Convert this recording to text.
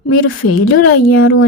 మీరు ఫెయిల్యూర్ అయ్యారు.